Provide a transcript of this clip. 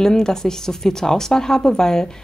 Schlimm, dass ich so viel zur Auswahl habe, weil